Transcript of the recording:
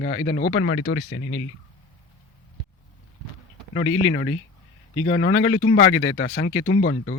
ಇದನ್ನು ಓಪನ್ ಮಾಡಿ ತೋರಿಸ್ತೇನೆ ಇಲ್ಲಿ ನೋಡಿ, ಇಲ್ಲಿ ನೋಡಿ, ಈಗ ನೊಣಗಳು ತುಂಬ ಆಗಿದೆ ಆಯಿತಾ, ಸಂಖ್ಯೆ ತುಂಬ ಉಂಟು.